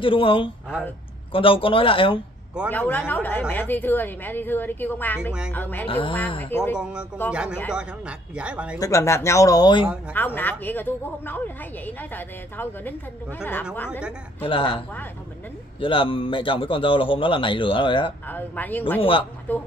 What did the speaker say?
Chứ đúng không? Con dâu có nói lại không? Có. Dâu đó nói lại mẹ đi thưa thì mẹ đi thưa đi kêu công an đi. Mẹ đi kêu công an, mẹ kêu đi. Con giải mẹ không cho sao nó nạt giải bà này luôn. Tức là nạt nhau rồi. Không nạt vậy rồi tôi cũng không nói, thấy vậy nói rồi thì thôi rồi nín thinh, tôi thấy nó làm quá nín. Thế là quá rồi thôi mình nín. Thế là mẹ chồng với con dâu là hôm đó là nảy lửa rồi á. Mà nhưng đúng không ạ? Tôi.